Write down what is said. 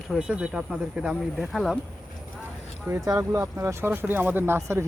হয়েছে, যেটা আপনাদেরকে আমি দেখালাম। তো এই চারাগুলো আপনারা সরাসরি আমাদের নার্সারি।